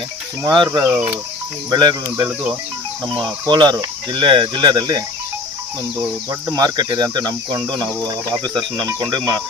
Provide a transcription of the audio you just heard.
ಸುಮಾರು ಬೆಳೆಗಳನ್ನು ಬೆಳೆದು ನಮ್ಮ ಕೋಲಾರ ಜಿಲ್ಲೆಯಲ್ಲಿ ಒಂದು ದೊಡ್ಡ ಮಾರ್ಕೆಟ್ ಇದೆ ಅಂತ ನಂಬ್ಕೊಂಡು ನಾವು ಆಫೀಸರ್ಸ್ ನಂಬ್ಕೊಂಡು.